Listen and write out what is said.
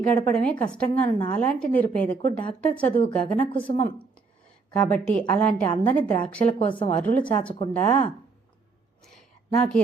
గడపడమే కష్టంగా నాలాంటి నిరుపేదకు డాక్టర్ చదువు గగన కుసుమం. కాబట్టి అలాంటి అందని ద్రాక్షల కోసం అర్రులు చాచకుండా నాకు.